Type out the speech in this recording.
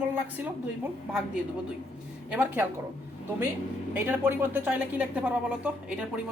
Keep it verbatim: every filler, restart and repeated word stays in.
মোল লাগছিল? দুই মোল, ভাগ দিয়ে দেবো দুই। এবার খেয়াল করো, তুমি এটার পরিবর্তে চাইলে কি লিখতে পারবা বলো তো? এটার পরিবর্তে।